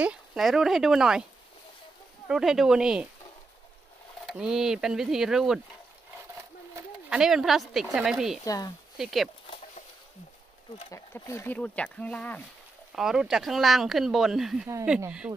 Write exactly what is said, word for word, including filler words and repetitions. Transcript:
ไหนรูดให้ดูหน่อย รูดให้ดูนี่ นี่เป็นวิธีรูด อันนี้เป็นพลาสติกใช่ไหมพี่ จ้า ที่เก็บ รูดจากถ้าพี่พี่รูดจากข้างล่าง อ๋อ รูดจากข้างล่างขึ้นบน ใช่เนี่ยรูด